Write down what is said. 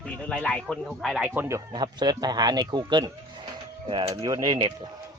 หลายๆคนเขาขายหลายคนอยู่นะครับ search ไปหาใน Google หรือในเน็ต